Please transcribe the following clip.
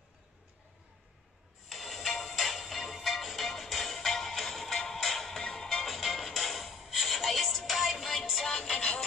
I used to bite my tongue and hold.